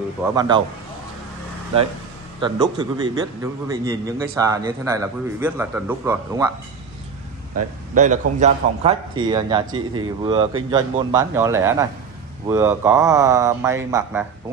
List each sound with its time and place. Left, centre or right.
0.3 s a man's voice: centre
2.4 s a man's voice: centre
7.9 s a man's voice: centre
9.7 s speech: right
10.2 s a man's voice: centre